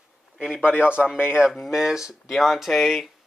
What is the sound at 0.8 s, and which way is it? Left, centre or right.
Speech, right.